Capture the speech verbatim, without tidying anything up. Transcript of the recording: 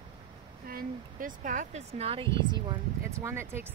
And this path is not an easy one. It's one that takes